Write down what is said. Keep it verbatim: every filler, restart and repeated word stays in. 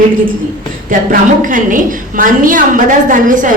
भेट घेतली. त्यात प्रामुख्याने माननीय अंबादास दानवे साहेब.